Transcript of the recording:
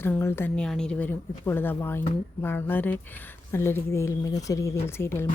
തന്നെയാണ് ഇരുവരും. ഇപ്പോൾ ഇതാ വളരെ നല്ല രീതിയിൽ മികച്ച രീതിയിൽ സീരിയൽ.